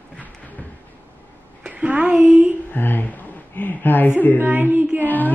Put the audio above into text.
Hi. Hi. Hi, silly. Smiley girl.